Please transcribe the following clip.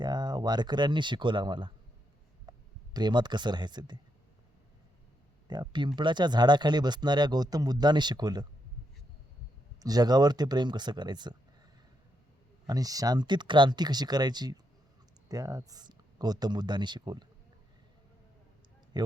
त्या वारकऱ्यांनी शिकवलं आम्हाला प्रेमात कसं राहायचं ते. त्या पिंपळाच्या झाडाखाली बसणाऱ्या गौतम बुद्धाने शिकवलं जगावर ते प्रेम कसं करायचं आणि शांतीत क्रांती कशी करायची, त्याच गौतम बुद्धाने शिकवलं.